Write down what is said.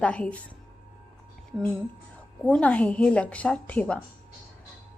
आहेस. मी कोण आहे हे लक्षात ठेवा.